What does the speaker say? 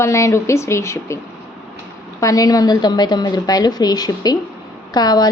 ₹9 free shipping, ₹1299 free shipping. కావాలి.